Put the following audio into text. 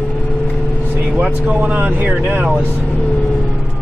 See, what's going on here now is